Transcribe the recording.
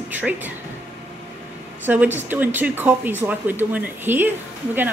Treat. So we're just doing two copies like we're doing it here. We're going to